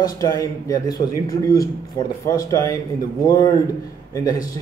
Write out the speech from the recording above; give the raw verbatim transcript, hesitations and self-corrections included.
First time, yeah, this was introduced for the first time in the world, in the history.